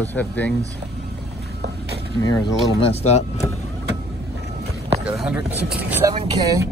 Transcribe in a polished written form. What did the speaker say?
Those have dings. Mirror's a little messed up. It's got 167K.